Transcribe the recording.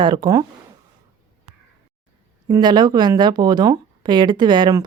இருக்கும். இந்த அளவுக்கு வெந்தால் போதும். இப்போ எடுத்து வேறு.